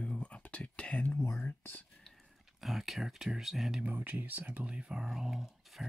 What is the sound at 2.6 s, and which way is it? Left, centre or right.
Speech, centre.